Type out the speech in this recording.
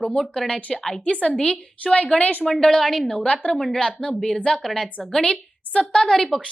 Promote करण्याची आयती संधी, शिवाय गणेश मंडळ आणि नवरात्र मंडळातनं बेरजा करण्याचं गणित सत्ताधारी पक्ष.